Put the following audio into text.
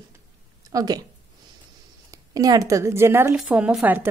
Okay, ഇനി അടുത്തത് general form of.